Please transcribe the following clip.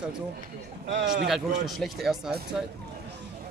Halt so. Spielt halt wirklich eine schlechte erste Halbzeit.